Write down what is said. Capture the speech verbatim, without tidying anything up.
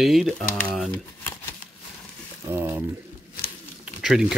On um, trading